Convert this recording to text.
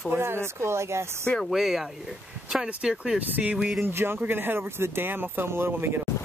We're not as cool, I guess. We are way out here. Trying to steer clear of seaweed and junk. We're going to head over to the dam. I'll film a little when we get over.